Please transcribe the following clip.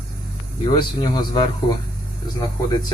І ось у нього зверху знаходиться.